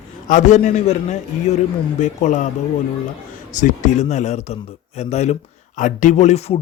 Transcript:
അത് തന്നെയാണ് ഇവരിനെ ഈ ഒരു മുംബൈ കൊളാബ പോലുള്ള സിറ്റിയിൽ നിലനിർത്തുന്നത്. എന്തായാലും അടിപൊളി.